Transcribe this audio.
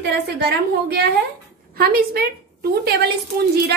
तरह से गर्म हो गया है। हम इसमें 2 टेबल स्पून जीरा।